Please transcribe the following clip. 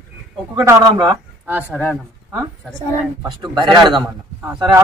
ఒక్కొక్కటి ఆడదాం రా. సరే అన్న. సరే, ఫస్ట్ బర్రె ఆడదాం అన్న. సరే.